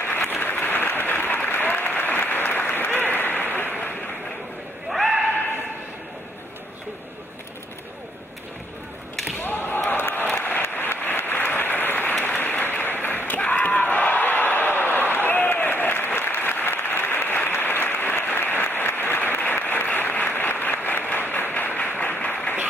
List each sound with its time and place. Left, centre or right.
0.3 s applause: left
4.8 s a sound: centre
9.4 s slam: left
10.3 s applause: left